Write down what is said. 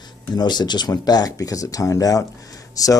You notice it just went back because it timed out. So.